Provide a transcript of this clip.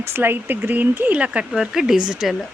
Next light గ్రీన్కి ఇలా cut work digital.